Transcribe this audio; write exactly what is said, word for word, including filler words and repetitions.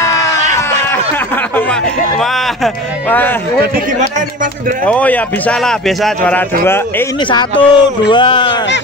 Wah, wah. Jadi gimana nih, Mas Indra? Oh ya bisa lah, bisa juara dua. Eh ini satu, dua.